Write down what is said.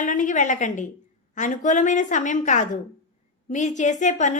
లోనికి వెళ్ళకండి. అనుకూలమైన సమయం కాదు. మీరు చేసే పనులు.